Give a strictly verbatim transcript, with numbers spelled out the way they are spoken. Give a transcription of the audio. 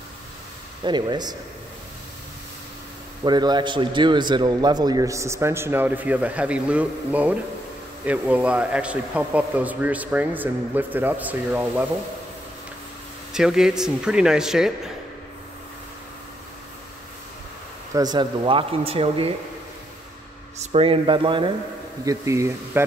Anyways, what it'll actually do is it'll level your suspension out if you have a heavy lo- load. It will, uh, actually pump up those rear springs and lift it up so you're all level. Tailgate's in pretty nice shape. Does have the locking tailgate, spray and bed liner. You get the bed